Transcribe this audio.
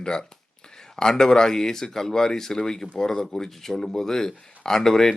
என்றார். ஆண்டவராகிய இயேசு கல்வாரி சிலுவைக்கு போறதை குறித்து சொல்லும்போது, ஆண்டவரே,